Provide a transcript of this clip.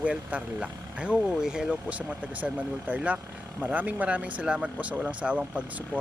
Tarlac. Ay, oh, hello po sa mga taga San Manuel Tarlac. Maraming maraming salamat po sa walang sawang pagsuporta.